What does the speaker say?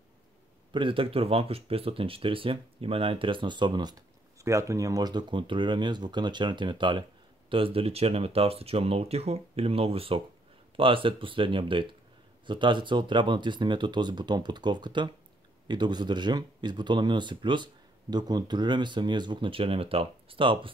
При детектора Vanquish 540 има една интересна особеност, с която ние може да контролираме звука на черните метали, т.е. дали черният метал ще се чува много тихо или много високо. Това е след последния апдейт. За тази цел трябва да натиснем ето този бутон под ковката и да го задържим и с бутона минус и плюс да контролираме самия звук на черния метал. Става.